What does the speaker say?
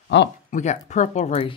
Oh, we got purple right